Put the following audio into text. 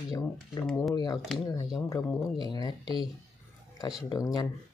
Giống rau muống Liao 9 là giống rau muống dạng lá tre, cây sinh trưởng nhanh.